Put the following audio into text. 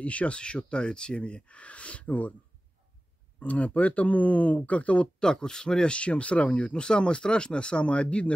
И сейчас еще тают семьи. Вот. Поэтому как-то вот так вот, смотря с чем сравнивать. Но самое страшное, самое обидное,